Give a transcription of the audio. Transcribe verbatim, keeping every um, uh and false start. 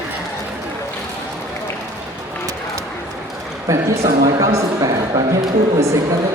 แมตช์ที่ สองร้อยเก้าสิบแปด ประเภทคู่มือเซ็กเตอร์